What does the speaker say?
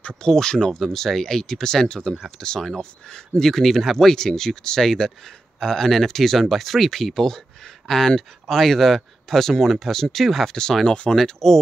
Proportion of them, say 80% of them, have to sign off. And you can even have weightings. You could say that an NFT is owned by 3 people, and either person 1 and person 2 have to sign off on it, or